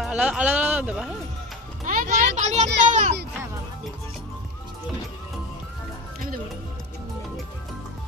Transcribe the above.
আলাদা আলাদা আলাদা দেবা। হ্যাঁ, আমি দেবো।